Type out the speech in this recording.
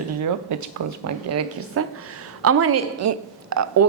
Geliyor açık konuşmak gerekirse. Ama hani o